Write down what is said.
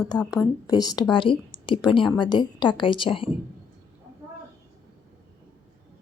आपण पेस्ट बारीक, ती पण यामध्ये टाकायची आहे.